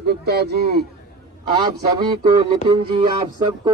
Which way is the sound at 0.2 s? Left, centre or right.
Right.